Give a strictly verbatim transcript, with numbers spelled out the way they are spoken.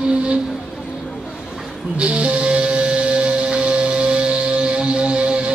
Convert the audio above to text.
(no speech)